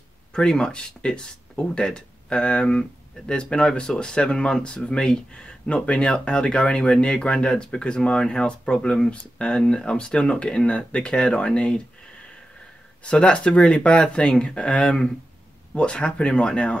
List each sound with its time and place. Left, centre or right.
0.3 s speech: centre
13.0 s speech: left